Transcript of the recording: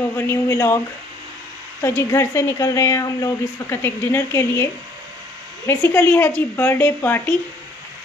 New vlog. तो जी घर से निकल रहे हैं हम लोग इस वक्त एक डिनर के लिए। बेसिकली है जी बर्थडे पार्टी।